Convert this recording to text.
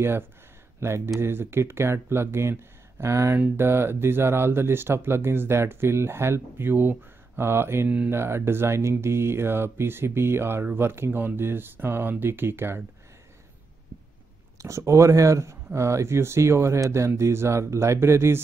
Like this is the KitCAD plugin, and these are all the list of plugins that will help you in designing the PCB or working on this on the KiCad. So over here, if you see over here, then these are libraries.